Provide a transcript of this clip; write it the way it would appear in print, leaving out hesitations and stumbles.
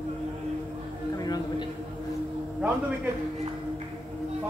Coming round the wicket. Round the wicket.